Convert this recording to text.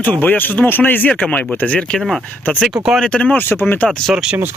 Бо я щось думав, що в неї зірка має бути, зірки нема. Та цей коконі ти не можеш все пам'ятати, 40 з чимось.